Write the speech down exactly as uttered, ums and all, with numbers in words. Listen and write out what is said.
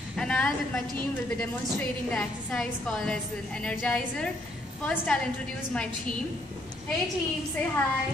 And I with my team will be demonstrating the exercise called as an energizer. First, I'll introduce my team. Hey team, say hi.